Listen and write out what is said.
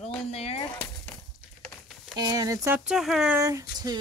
In there, and it's up to her to